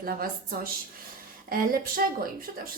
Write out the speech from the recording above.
Dla Was coś lepszego i przede wszystkim.